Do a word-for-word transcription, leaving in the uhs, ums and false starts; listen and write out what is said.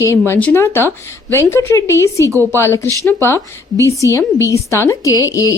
K Manjunatha, Venkatareddy, C Gopalakrishnappa, BCM B ಸ್ಥಾನಕ್ಕೆ A.